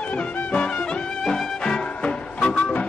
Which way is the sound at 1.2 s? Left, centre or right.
Centre.